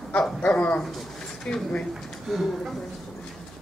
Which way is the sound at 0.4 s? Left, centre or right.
Left.